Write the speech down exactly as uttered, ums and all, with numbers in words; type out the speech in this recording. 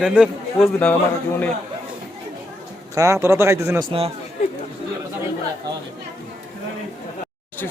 Pose দিনা আমার কাকিমুনি। খা, তোরা তো খাইতেছিস না।